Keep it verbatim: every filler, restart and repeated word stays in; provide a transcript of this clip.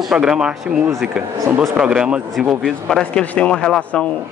O programa Arte e Música. São dois programas desenvolvidos, parece que eles têm uma relação.